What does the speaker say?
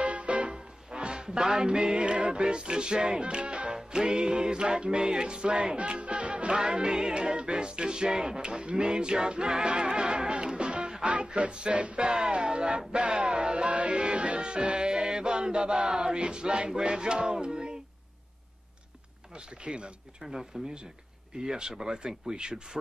Bei mir bist du schön. Please let me explain. Bei mir bist du schön means you're grand. I could say Bella, Bella, even say wunderbar, each language only. Mr. Keenan. You turned off the music. Yes, sir, but I think we should first.